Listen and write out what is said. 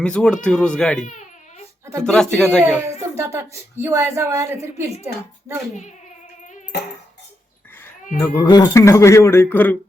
मीच ओढतोय रोज गाडी. आता तू तर असते का जाग्यावर? समजा आता युवाया जावाय आलं तरी बिल त्याला नवऱ्या. नको ग, नको एवढं करू.